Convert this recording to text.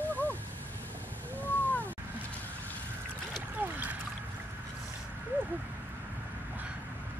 哇！